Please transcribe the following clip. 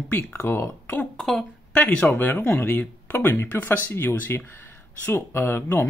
Piccolo trucco per risolvere uno dei problemi più fastidiosi su GNOME.